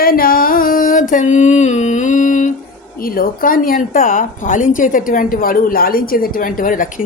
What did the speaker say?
ఈ లోకాన్ని అంతా పాలించేటటువంటి వాడు, లాలించేటటువంటి వాడు, రక్షించే.